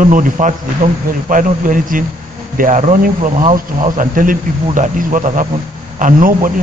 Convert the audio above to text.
Know the facts, they don't verify, don't do anything. They are running from house to house and telling people that this is what has happened, and nobody.